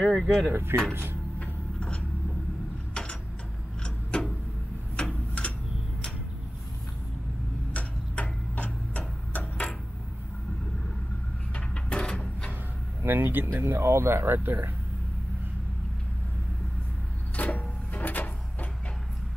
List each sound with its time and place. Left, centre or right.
0.0 s speech: centre
0.5 s speech: right
1.4 s a sound: left
4.9 s tick-tock: left
7.7 s tick-tock: left
11.5 s a sound: left
13.0 s speech: right
13.7 s speech: right
17.4 s a sound: left